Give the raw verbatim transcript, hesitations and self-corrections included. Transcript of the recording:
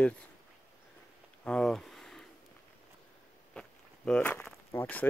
Uh, but like I said,